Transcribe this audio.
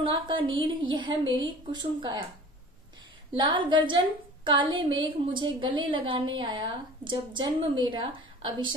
का नीर यह मेरी कुसुम काया। लाल गर्जन काले मेघ मुझे गले लगाने आया, जब जन्म मेरा।